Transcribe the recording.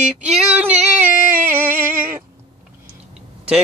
You near.